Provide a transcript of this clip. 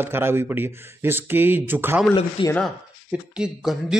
खराब हुई पड़ी है। इसकी जुकाम लगती है ना, इतनी गंदी।